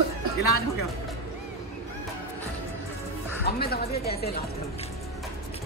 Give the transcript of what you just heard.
इलाज हो गया। अब मैं समझ गया कैसे इलाज करूं।